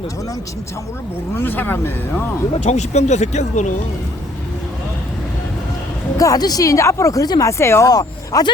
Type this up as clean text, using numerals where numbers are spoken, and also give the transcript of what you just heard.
저는 김창호를 모르는 사람이에요. 그거 정신병자 새끼야 그거는. 그 아저씨 이제 앞으로 그러지 마세요. 아저씨.